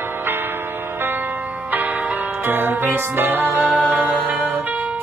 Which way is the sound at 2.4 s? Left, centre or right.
Right.